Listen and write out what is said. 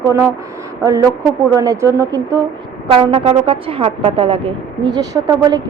কোনো লক্ষ্য পূরণের জন্য কিন্তু কারো না কারো কাছে হাত পাতা লাগে। নিজস্বতা বলে।